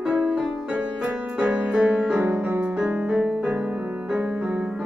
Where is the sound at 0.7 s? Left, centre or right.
Right.